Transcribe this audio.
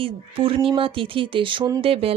পূর্ণিমা তিথিতে সন্ধেবেলা।